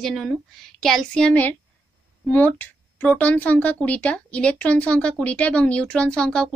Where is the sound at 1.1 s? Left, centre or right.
Centre.